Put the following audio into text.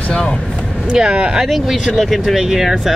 So. Yeah, I think we should look into making it ourselves.